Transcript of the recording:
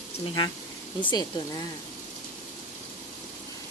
ใช่ไหมคะนี่เศษตัวหน้า